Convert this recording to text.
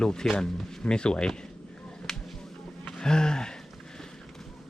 รูปที่มันไม่สวย